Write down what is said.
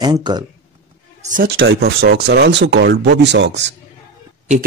ankle. Such type of socks are also called bobby socks. A